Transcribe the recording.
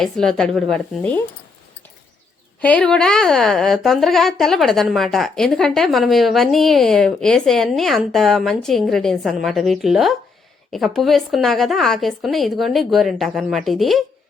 వాయిస్లో తడిబడి పడుతుంది. హెయిర్ కూడా తొందరగా తెల్లబడదు అనమాట. ఎందుకంటే మనం ఇవన్నీ వేసేయన్నీ అంత మంచి ఇంగ్రీడియంట్స్ అనమాట వీటిల్లో. ఇక పువ్వు వేసుకున్నా కదా, ఆకేసుకున్నా. ఇదిగోండి గోరింటాకు అనమాట ఇది.